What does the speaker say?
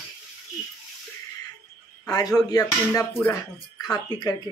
आज हो गया कुंडा पूरा खा पी करके।